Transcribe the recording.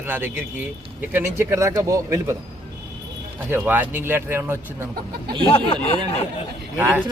నా దగ్గరికి ఇక్కడ నుంచి ఇక్కడ దాకా వెళ్ళిపోదాం. అదే వార్నింగ్ లెటర్ ఏమన్నా వచ్చింది అనుకున్నా. అయ్యో, లేదండి.